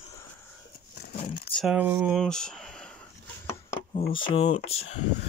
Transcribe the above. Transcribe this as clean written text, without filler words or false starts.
And towels, all sorts.